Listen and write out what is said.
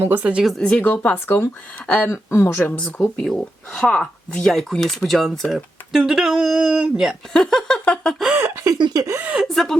Mogło stać z jego opaską. Może ją zgubił. Ha! W jajku niespodziance. Dum, dum, dum. Nie. Nie. Zapomniałam.